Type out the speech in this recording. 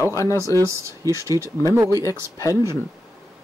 Auch anders ist, hier steht Memory Expansion.